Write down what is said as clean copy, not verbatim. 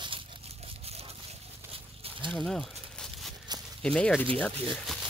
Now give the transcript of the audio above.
I don't know. He may already be up here.